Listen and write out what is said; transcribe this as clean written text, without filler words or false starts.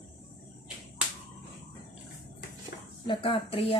แล้วก็เตรีย